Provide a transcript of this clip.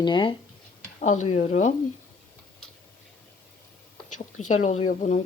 Alıyorum. Çok güzel oluyor bunun.